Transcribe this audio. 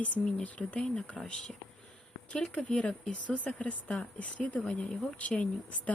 Змінять людей на краще. Тільки віра в Ісуса Христа і слідування Його вченню.